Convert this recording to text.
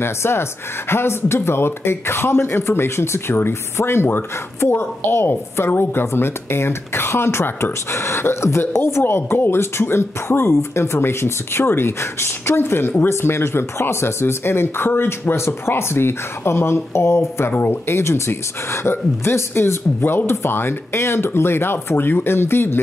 NSS has developed a common information security framework for all federal government and contractors. The overall goal is to improve information security, strengthen risk management processes, and encourage reciprocity among all federal agencies. This is well defined and laid out for you in the